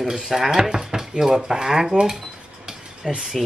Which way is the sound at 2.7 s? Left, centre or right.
Centre.